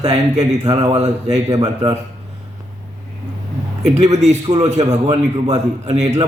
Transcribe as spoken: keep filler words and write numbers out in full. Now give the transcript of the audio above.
એનકેટી થાનાવાલા charitable trust. એટલી બધી સ્કૂલો છે ભગવાનની કૃપાથી અને એટલા.